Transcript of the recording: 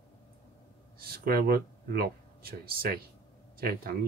Square root 6除4，即係等。